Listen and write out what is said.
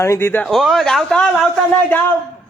પાણી દીધા. ઓ આવતા આવતા નહીં, જાઓ.